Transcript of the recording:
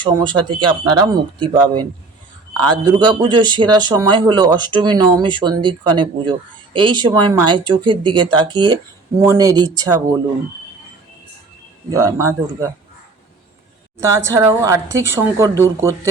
সমস্যা থেকে আপনারা মুক্তি পাবেন। আর দুর্গাপুজোর সেরা সময় হলো অষ্টমী নবমী সন্ধিক্ষণে পুজো। এই সময় মায়ের চোখের দিকে তাকিয়ে মনের ইচ্ছা বলুন। জয় মা দুর্গা। তাছাড়াও আর্থিক সংকট দূর করতে।